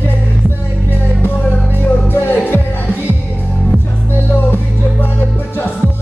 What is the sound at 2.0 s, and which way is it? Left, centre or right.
Music, left.